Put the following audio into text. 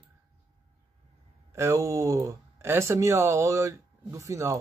Essa é a minha hora do final.